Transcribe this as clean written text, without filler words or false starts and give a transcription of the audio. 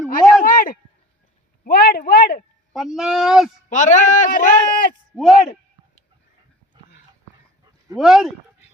वड. वड वड वड. 50. पारस, वड. पारस. वड वड.